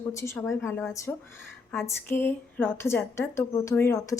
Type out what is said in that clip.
করছি সবাই ভালো আছো। আজকে রথযাত্রা, তো প্রথমেই রথ।